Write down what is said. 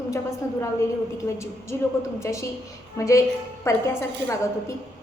तुमच्यापासून दुरावलेली होती किंवा जी जी लोकं तुमच्याशी म्हणजे परक्यासारखी वागत होती.